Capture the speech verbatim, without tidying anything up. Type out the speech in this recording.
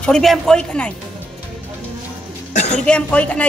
ᱥᱚᱨᱤᱯᱮ ᱮᱢ ᱠᱚᱭ ᱠᱟᱱᱟᱭ, ᱥᱚᱨᱤᱯᱮ ᱮᱢ ᱠᱚᱭ ᱠᱟᱱᱟᱭ।